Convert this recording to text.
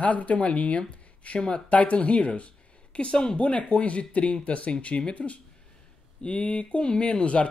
Hasbro tem uma linha que chama Titan Heroes, que são bonecões de 30 centímetros e com menos